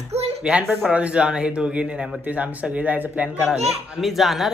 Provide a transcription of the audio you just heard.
विहान पण परवा दिवशी जाणार, हे दोघींनी नाही. मग ते आम्ही सगळे जायचं प्लॅन करायला आम्ही जाणार.